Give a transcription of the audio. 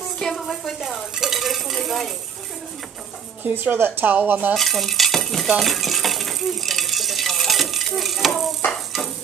Can't put my foot down. It hurts when they bite. Can you throw that towel on that when he's done?